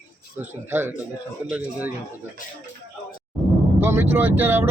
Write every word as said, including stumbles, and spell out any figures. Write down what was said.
દર્શન થાય એટલે દર્શન કરી લેજો. જય ગણપતિ. તો મિત્રો, અત્યારે આપણે.